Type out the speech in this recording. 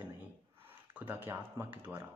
नहीं, खुदा की आत्मा के द्वारा।